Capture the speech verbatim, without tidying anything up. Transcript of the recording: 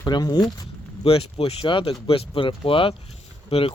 Напряму, без площадок, без переплат.